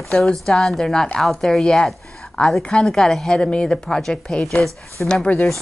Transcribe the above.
Those done. They're not out there yet. They kind of got ahead of me, the project pages. Remember, there's